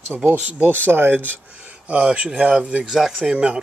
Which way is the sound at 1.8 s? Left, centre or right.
Right.